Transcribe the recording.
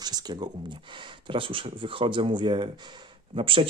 Wszystkiego u mnie. Teraz już wychodzę, mówię naprzeciw.